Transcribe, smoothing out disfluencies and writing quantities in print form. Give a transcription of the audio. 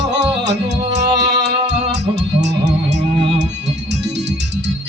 น้อ